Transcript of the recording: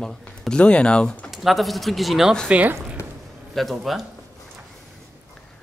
Wat lul jij nou? Laat even het trucje zien dan op je vinger. Let op, hè.